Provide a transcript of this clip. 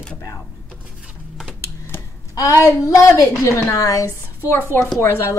About. I love it, Geminis. 444 is I